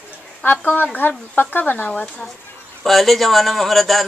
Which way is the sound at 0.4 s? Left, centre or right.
Left.